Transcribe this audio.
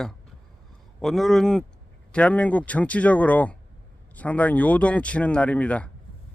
오늘은 대한민국 정치적으로 상당히 요동치는 날입니다.